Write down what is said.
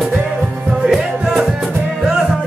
It doesn't.